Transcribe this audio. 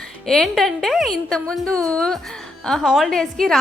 ఏంటంటే ఇంతకుముందు హాలిడేస్కి.